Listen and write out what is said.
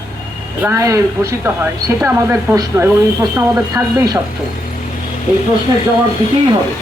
রায় ঘোষিত হয়, সেটা আমাদের প্রশ্ন, এবং এই প্রশ্ন আমাদের থাকবেই সবসময়। এই প্রশ্নের জবাব দিতেই হবে।